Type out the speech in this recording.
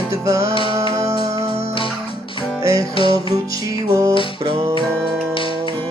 Dwa, echo wróciło wprost.